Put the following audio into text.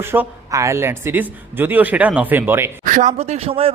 Ireland series, যদিও সেটা নভেম্বরে। সাম্প্রতিক সময়ে।